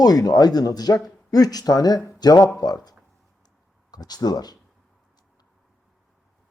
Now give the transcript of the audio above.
Oyunu aydınlatacak 3 tane cevap vardı. Kaçtılar.